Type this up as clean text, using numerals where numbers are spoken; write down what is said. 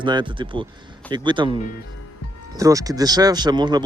Знаєте, типу, якби там трошки дешевше, можна було.